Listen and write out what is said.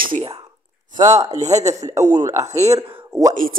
فيها. فالهدف الأول والأخير هو.